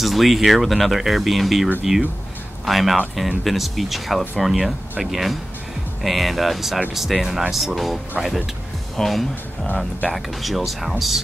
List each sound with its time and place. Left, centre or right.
0.0 s speech: centre